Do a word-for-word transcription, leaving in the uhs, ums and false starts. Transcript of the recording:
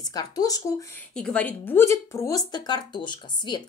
Картошку и говорит, будет просто картошка. Свет,